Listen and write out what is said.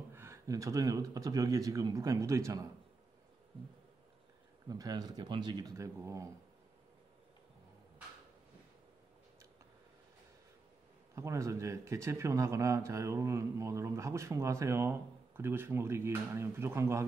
젖어 있는, 어차피 여기에 지금 물감이 묻어 있잖아. 그럼 자연스럽게 번지기도 되고. 학원에서 이제 개체 표현하거나, 자, 여러분 뭐 여러분들 하고 싶은 거 하세요. 그리고 싶은 거 그리기, 아니면 부족한 거 하기.